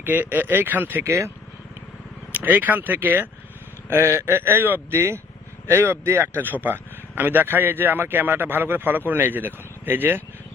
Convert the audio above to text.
এইখান থেকে এই অবধি একটা ঝোপা আমি দেখাই। এই যে আমার ক্যামেরাটা ভালো করে ফলো করুন। এই যে দেখুন, এই যে।